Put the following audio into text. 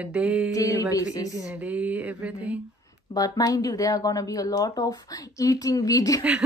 A day, daily what we eat in a day, everything. But mind you, there are gonna be a lot of eating videos.